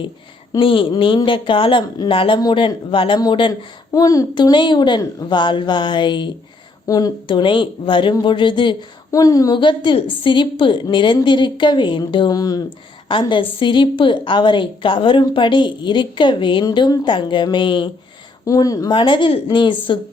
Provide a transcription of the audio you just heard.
நீ நீண்ட காலம் நலமுடன் வளமுடன் உன் துணையுடன் வாழ்வாய். உன் துணை வரும்பொழுது உன் முகத்தில் சிரிப்பு நிறைந்திருக்க வேண்டும். அந்த சிரிப்பு அவரை கவரும்படி இருக்க வேண்டும் தங்கமே. உன் மனதில் நீ.